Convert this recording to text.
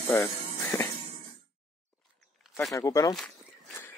To je. Tak nakoupeno.